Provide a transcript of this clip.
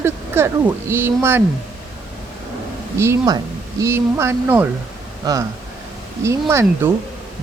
Dekat tu Iman. Imanol. Ha. Iman tu.